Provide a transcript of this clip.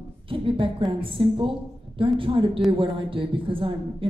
Keep your background simple. Don't try to do what I do because I'm, you